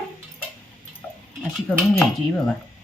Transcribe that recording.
अशी करून घ्यायची बघा.